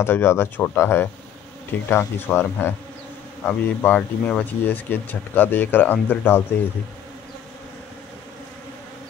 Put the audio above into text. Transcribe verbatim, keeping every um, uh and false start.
तो ज़्यादा छोटा है, ठीक ठाक ही स्वार्म है। अब ये बाल्टी में बची है, इसके झटका देकर अंदर डालते हैं इसे।